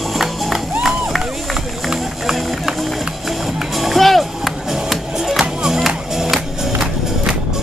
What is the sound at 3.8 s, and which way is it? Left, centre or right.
Music, centre.